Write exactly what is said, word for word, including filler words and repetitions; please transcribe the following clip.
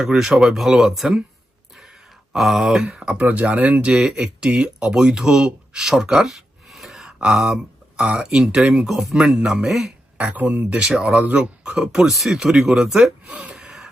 করি সবাই ভালো আছেন। আহ, আপনারা জানেন যে একটি অবৈধ সরকার ইন্টারিম গভর্নমেন্ট নামে এখন দেশে অরাজক পরিস্থিতি তৈরি করেছে।